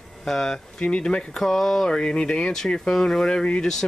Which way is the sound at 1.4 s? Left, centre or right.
Centre.